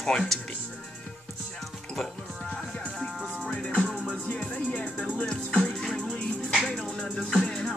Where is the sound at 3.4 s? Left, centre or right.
Left.